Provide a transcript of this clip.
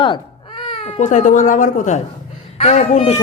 কোথায় তোমার রাবার কোথায়? হ্যাঁ, বন্ধু।